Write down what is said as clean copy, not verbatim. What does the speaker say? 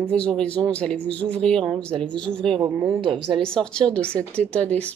Nouveaux horizons, vous allez vous ouvrir, hein, vous allez vous ouvrir au monde, vous allez sortir de cet état d'esprit.